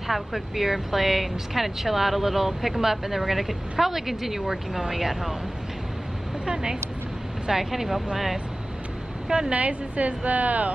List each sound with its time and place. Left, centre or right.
0.1 s speech: centre
6.4 s speech: right
7.4 s speech: centre
9.5 s a woman's voice: right